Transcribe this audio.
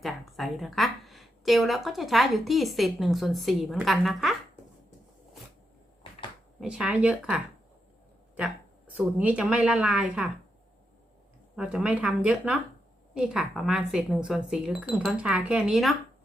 จ่างใสนะคะ เจลเราก็จะใช้อยู่ที่เศษ1/4เหมือนกันนะคะ ไม่ใช้เยอะค่ะ จะสูตรนี้จะไม่ละลายค่ะ เราจะไม่ทำเยอะเนาะนี่ค่ะ ประมาณเศษ1/4หรือครึ่งช้อนชาแค่นี้เนาะ